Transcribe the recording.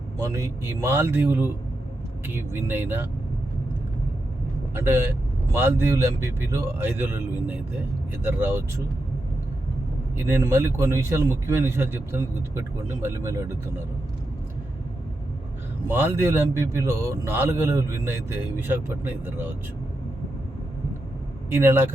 మనం ఈ మాల్దీవులకి విన్ అయినా, అంటే మాల్దీవులు ఎంపీపీలో 5 లెవెల్ విన్ అయితే ఇద్దరు రావచ్చు. నేను మళ్ళీ కొన్ని విషయాలు, ముఖ్యమైన విషయాలు చెప్తాను, గుర్తుపెట్టుకోండి, మళ్ళీ మళ్ళీ అడుగుతున్నారు. మాల్దీవులు ఎంపీపీలో 4 లెవెల్ విన్ అయితే విశాఖపట్నం ఇద్దరు రావచ్చు. ఈ నెల.